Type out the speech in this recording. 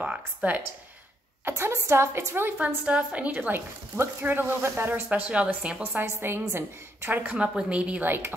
Box, but a ton of stuff. It's really fun stuff. I need to like look through it a little bit better, especially all the sample size things, and try to come up with maybe like a